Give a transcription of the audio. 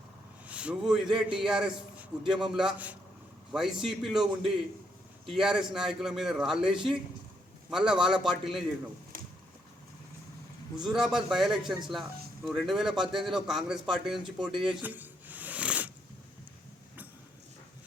నువ్వు ఇదే టీఆర్ఎస్ ఉద్యమంలో వైసీపీలో ఉండి టీఆర్ఎస్ నాయకుల మీద రాళ్ళేసి మళ్ళీ వాళ్ళ పార్టీలనే చేరినావు. హుజూరాబాద్ బై ఎలక్షన్స్లో నువ్వు 2018లో కాంగ్రెస్ పార్టీ నుంచి పోటీ చేసి.